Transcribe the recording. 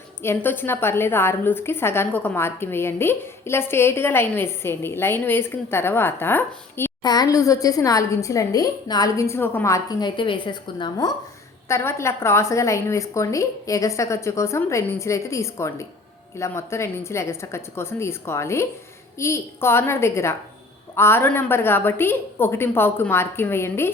ఎంత వచ్చినా పర్లేదు, ఆర్మ్ లూజ్కి సగానికి ఒక మార్కింగ్ వేయండి. ఇలా స్ట్రేట్గా లైన్ వేసేయండి. లైన్ వేసుకున్న తర్వాత ఈ హ్యాండ్ లూజ్ వచ్చేసి 4 ఇంచులండి. 4 ఇంచులు ఒక మార్కింగ్ అయితే వేసేసుకుందాము. తర్వాత ఇలా క్రాస్గా లైన్ వేసుకోండి. ఎగస్ట్రా ఖర్చు కోసం 2 ఇంచులు అయితే తీసుకోండి. ఇలా మొత్తం 2 ఇంచులు ఎగస్ట్రా ఖర్చు కోసం తీసుకోవాలి. ఈ కార్నర్ దగ్గర 6వ నెంబర్ కాబట్టి 1.25కి మార్కింగ్ వేయండి.